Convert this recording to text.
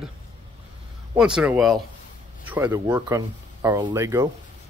Once in a while, try to work on our Lego.